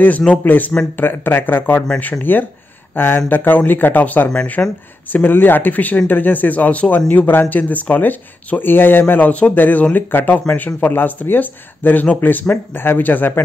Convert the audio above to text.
There is no placement track record mentioned here, and the only cutoffs are mentioned. Similarly, artificial intelligence is also a new branch in this college. So AIML also, there is only cutoff mentioned for last 3 years. There is no placement which has happened.